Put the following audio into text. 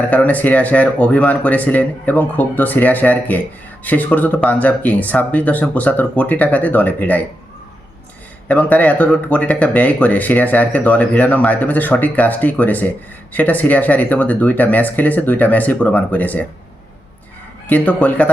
কারণে শ্রেয়াস আয়ার অভিমান করেছিলেন এবং ক্ষুব্ধ শ্রেয়াস আয়ারকে শেষ পর্যন্ত পাঞ্জাব কিংস 26.75 কোটি টাকাতে দলে ফেরায় এবং তারা এত কোটি টাকা ব্যয় করে শ্রেয়াস আয়ারকে দলে ভিড়ানোর মাধ্যমে যে সঠিক কাজটি করেছে, সেটা শ্রেয়াস আয়ার ইতিমধ্যে দুইটা ম্যাচ খেলেছে, দুইটা ম্যাচই প্রমাণ করেছে। কিন্তু কলকাতা